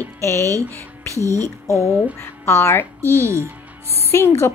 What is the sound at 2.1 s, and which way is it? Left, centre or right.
Speech, left.